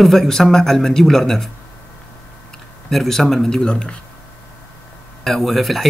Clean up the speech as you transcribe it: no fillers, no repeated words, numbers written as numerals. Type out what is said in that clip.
Nerve يسمى ال mandibular nerve. Nerve يسمى ال mandibular nerve. وفي الحقيقة.